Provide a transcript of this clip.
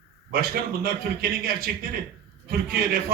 Başkanım, bunlar Türkiye'nin gerçekleri. Türkiye refah